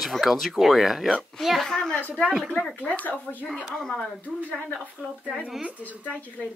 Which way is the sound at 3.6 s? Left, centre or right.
Centre.